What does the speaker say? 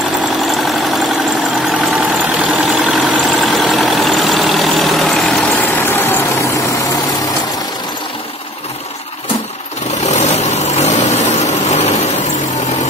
(no speech)